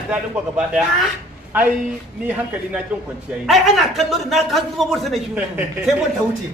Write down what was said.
Daɗin gaba ɗaya. Ai ni hankali na kin kwanciya yi. Ai ana kallo da na kan zuba bol sai na shiru, sai bol ta wuce.